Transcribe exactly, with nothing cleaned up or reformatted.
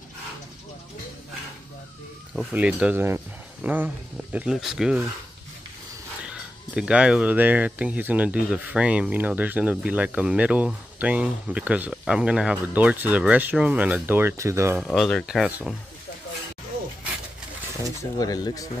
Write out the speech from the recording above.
Hopefully it doesn't. No, it looks good. The guy over there, I think he's gonna do the frame. You know, there's gonna be like a middle thing because I'm gonna have a door to the restroom and a door to the other castle. Let's see what it looks like.